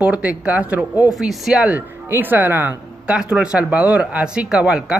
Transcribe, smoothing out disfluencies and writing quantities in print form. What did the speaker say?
Deporte Castro Oficial, Instagram, Castro El Salvador, así cabal.